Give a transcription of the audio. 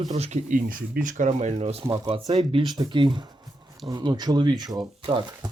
Трошки інший, більш карамельного смаку, а цей більш такий, ну, чоловічого. Так.